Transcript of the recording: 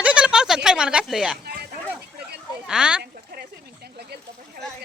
दिवसाला पावसात थैमान घातलं या. हा.